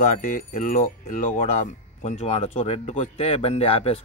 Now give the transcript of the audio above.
దాటి ఎల్లో కూడా కొంచెం వాడచ్చు. రెడ్కి వస్తే బండి ఆపేసుకో.